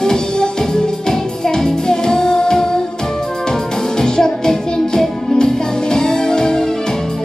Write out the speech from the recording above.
Străpuște ca mea, șoptește încet bunica mea.